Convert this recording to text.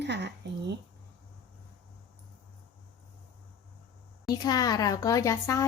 ค่ะ อย่างนี้ นี่ค่ะเราก็ยัดไส้